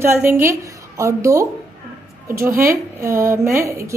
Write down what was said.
डाल देंगे और दो जो है मैं ये।